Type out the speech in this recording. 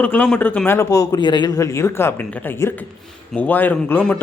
கிலோமீட்டருக்கு மேலே போகக்கூடிய ரயில்கள் இருக்கா அப்படின்னு கேட்டால் இருக்குது. 3000 கிலோமீட்டர்.